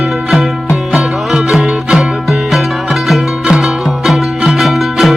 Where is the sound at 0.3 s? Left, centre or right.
Centre.